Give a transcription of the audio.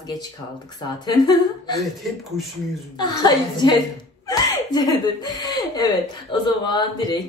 Geç kaldık zaten. Evet, hep Gülsüm'ün yüzünden. Hayır Cevdet. Evet, o zaman direkt.